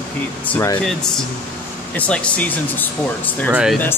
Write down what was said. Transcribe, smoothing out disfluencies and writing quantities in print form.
Compete. So the kids, it's like seasons of sports. There's the best.